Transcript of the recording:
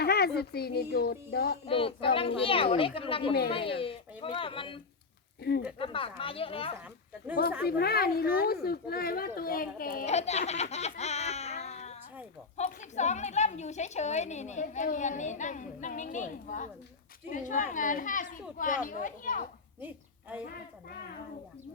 54นี่โดดเดาะโดด กำลังเที่ยวนี่กำลังไม่เพราะว่ามัน ลำบากมาเยอะแล้ว 65นี่รู้สึกเลยว่าตัวเองแก่ ใช่บอก 62นี่เริ่มอยู่เฉยๆนี่นี่แม่เรียนนี่นั่งนั่งนิ่งๆวะ ในช่วงงาน50กว่านี่โอ้ยเที่ยว นี่ไอ้